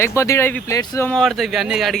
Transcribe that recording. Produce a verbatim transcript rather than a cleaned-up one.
లేకపోతే ఈడ ఇవి ప్లేట్స్ తోమ పడతాయి ఇవి అన్ని అడిగి.